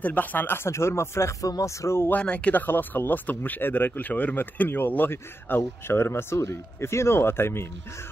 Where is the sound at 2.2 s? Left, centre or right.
Centre.